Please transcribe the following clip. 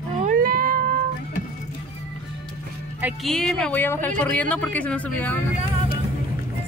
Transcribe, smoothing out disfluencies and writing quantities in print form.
Hola. Aquí me voy a bajar corriendo porque se nos olvidaron.